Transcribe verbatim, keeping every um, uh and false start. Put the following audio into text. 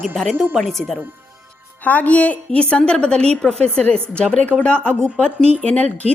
ಆಗಿದ್ದಾರೆಂದು ಬಣ್ಣಿಸಿದರು. ಹಾಗೆಯೇ ಈ ಸಂದರ್ಭದಲ್ಲಿ ಪ್ರೊಫೆಸರ್ ಎಸ್ ಜವರೇಗೌಡ ಹಾಗೂ ಪತ್ನಿ ಎನ್ಎಲ್.